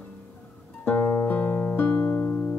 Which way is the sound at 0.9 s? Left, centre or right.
Left.